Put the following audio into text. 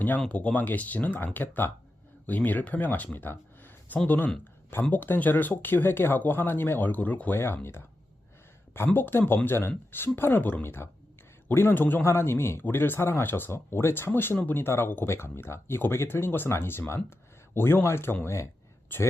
그냥 보고만 계시지는 않겠다 의미를 표명하십니다. 성도는 반복된 죄를 속히 회개하고 하나님의 얼굴을 구해야 합니다. 반복된 범죄는 심판을 부릅니다. 우리는 종종 하나님이 우리를 사랑하셔서 오래 참으시는 분이다라고 고백합니다. 이 고백이 틀린 것은 아니지만 오용할 경우에 죄